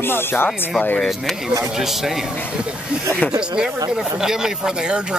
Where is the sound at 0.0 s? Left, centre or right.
Left.